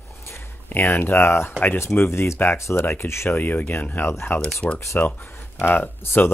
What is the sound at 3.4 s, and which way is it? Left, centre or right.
Speech, left.